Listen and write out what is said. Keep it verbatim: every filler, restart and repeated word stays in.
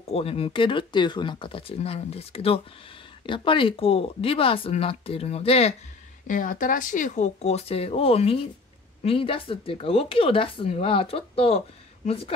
向に向けるっていう風な形になるんですけど、やっぱりこうリバースになっているので、えー、新しい方向性を見、見出すっていうか、動きを出すにはちょっと難しい。